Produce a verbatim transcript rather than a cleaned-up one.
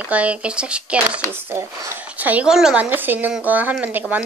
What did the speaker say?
이게 쉽게 할 수 있어요. 자, 이걸로 만들 수 있는 거 하면 내가 만.